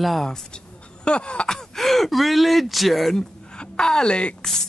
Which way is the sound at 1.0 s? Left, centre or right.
Left.